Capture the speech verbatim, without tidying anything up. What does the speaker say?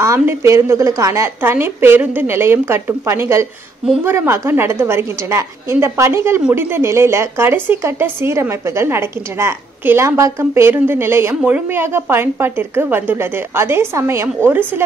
Omni பேருந்துகளுக்கான தனி பேருந்து நிலையம் கட்டும் பணிகள் மும்முரமாக நடந்து வருகின்றன. இந்த பணிகள் முடிந்த நிலையில கடைசி கட்ட சீரமைப்புகள் நடக்கின்றன. கிளாம்பாக்கம் பேருந்து நிலையம் முழுமையாக பயன்பாட்டிற்கு வந்துள்ளது. அதே சமயம் ஒரு சில